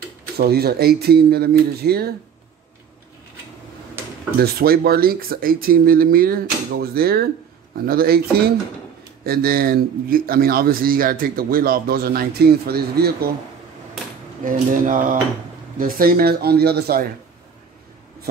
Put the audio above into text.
So these are 18 millimeters here. The sway bar links 18 millimeter. It goes there. Another 18. And then, I mean, obviously you got to take the wheel off. Those are 19s for this vehicle. And then the same as on the other side.